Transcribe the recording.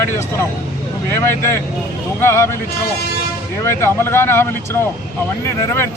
చేస్తున్నావు. నువ్వు ఏమైతే దొంగ హామీలు ఇచ్చినావో, ఏవైతే అమలుగాని హామీలు ఇచ్చినావో అవన్నీ నెరవేర్చి.